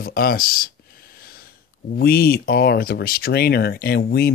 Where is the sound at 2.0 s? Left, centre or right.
Left.